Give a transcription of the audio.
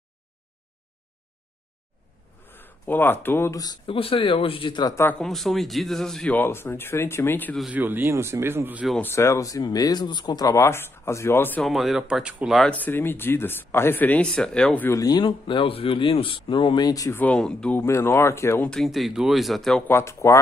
Olá a todos, eu gostaria hoje de tratar como são medidas as violas, né? Diferentemente dos violinos e mesmo dos violoncelos e mesmo dos contrabaixos, as violas têm uma maneira particular de serem medidas. A referência é o violino, né? Os violinos normalmente vão do menor, que é 1,32, até o 4/4.